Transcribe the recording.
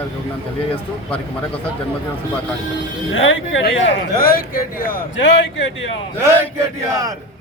ఉందని తెలియజేస్తూ వారికి మరొకసారి జన్మదిన శుభాకాంక్షలు. జై కేటీఆర్, జై కేటీఆర్, జై కేటీఆర్, జై కేటీఆర్.